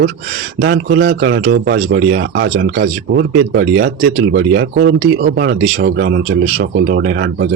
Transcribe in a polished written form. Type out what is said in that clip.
ধানখোলা, গাড়াডো, বাঁশবাড়িয়া, আজান, কাজীপুর, বেতবাড়িয়া, তেঁতুলবাড়িয়া, করমদি ও বারাদি সহ গ্রামাঞ্চলের সকল ধরনের হাট বাজার।